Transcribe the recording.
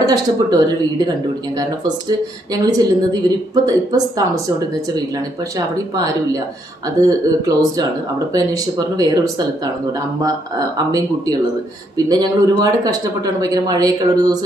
കഷ്ടപ്പെട്ടു അവരുടെ വീട് കണ്ടുപിടിക്കാൻ. കാരണം ഫസ്റ്റ് ഞങ്ങൾ ചെല്ലുന്നത് ഇവരിപ്പോൾ താമസിച്ചുകൊണ്ടിരുന്ന വെച്ച വീട്ടിലാണ്. പക്ഷെ അവിടെ ഇപ്പം ആരുമില്ല, അത് ക്ലോസ്ഡ് ആണ്. അവിടെ ഇപ്പോൾ അന്വേഷിച്ച് പറഞ്ഞു വേറൊരു സ്ഥലത്താണെന്ന് പറഞ്ഞു, അമ്മയും കുട്ടിയുള്ളത്. പിന്നെ ഞങ്ങൾ ഒരുപാട് കഷ്ടപ്പെട്ടാണ്, ഭയങ്കര മഴയൊക്കെ ഉള്ളൊരു ദിവസം.